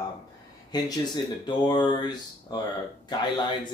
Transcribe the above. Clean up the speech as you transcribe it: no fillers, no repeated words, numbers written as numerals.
Hinges in the doors or guidelines.